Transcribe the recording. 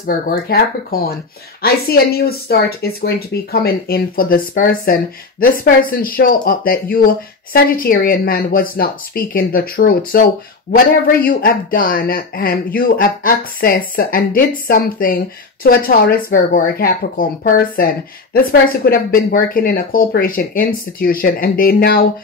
Virgo or Capricorn. I see a new start is going to be coming in for this person. This person show up that you, Sagittarian man, was not speaking the truth. So whatever you have done, you have access and did something to a Taurus, Virgo, or Capricorn person. This person could have been working in a corporation institution and they now